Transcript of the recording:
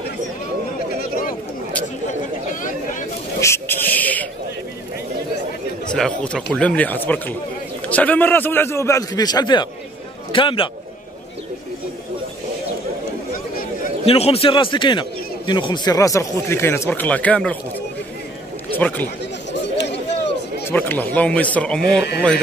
سلعه خوت راه كلها مليحة تبارك الله. شحال فيها من راس بعد الكبير؟ شحال فيها كاملة؟ 52 راس اللي كاينه، 52 راس الخوت اللي كاينه تبارك الله كاملة الخوت تبارك الله تبارك الله. اللهم يسر الأمور والله.